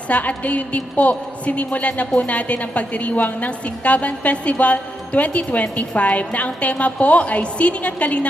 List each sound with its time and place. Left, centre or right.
0.1 s a woman's voice: left